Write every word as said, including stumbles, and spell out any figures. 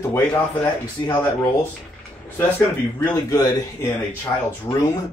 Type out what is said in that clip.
The weight off of that, you see how that rolls? So that's gonna be really good in a child's room.